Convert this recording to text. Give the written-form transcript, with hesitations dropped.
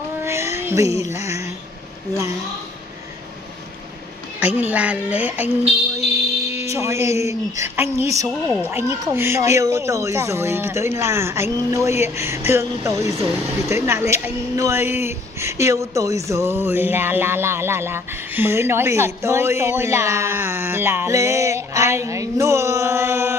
Vì là anh là Lê Anh nuôi. Cho nên anh ấy xấu hổ, anh ấy không nói tên yêu tôi cả. Rồi vì tôi là anh nuôi, thương tôi rồi vì tôi là Lê Anh nuôi, yêu tôi rồi là mới nói vì thật với tôi là Lê Anh nuôi.